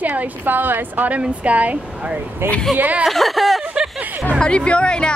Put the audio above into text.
Channel, you should follow us, Autumn and Sky. All right, thank you. Yeah. How do you feel right now?